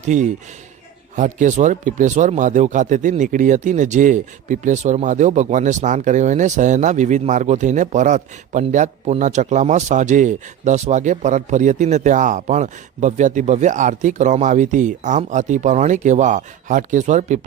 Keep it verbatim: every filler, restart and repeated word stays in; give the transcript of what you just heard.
થી હાટકેશ્વર પીપલેશ્વર મહાદેવ ખાતેથી નીકળી હતી ને જે પીપલેશ્વર મહાદેવ ભગવાનને સ્નાન કરીને શહેરના વિવિધ માર્ગો થઈને પરત પંડ્યાપુરના ચકલામાં સાંજે દસ વાગે પરત ફરી હતી ને ત્યાં પણ ભવ્યાતિ ભવ્ય આરતી કરવામાં આવી હતી. આમ અતિ પૌરાણિક એવા હાટકેશ્વર.